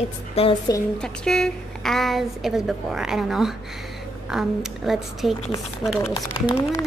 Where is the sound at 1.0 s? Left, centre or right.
Centre.